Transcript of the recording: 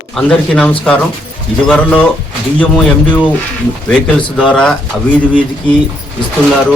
అందరికీ నమస్కారం. ఇదివరలో బియ్యము ఎండిఓ వెహికల్స్ ద్వారా వీధి వీధికి ఇస్తున్నారు.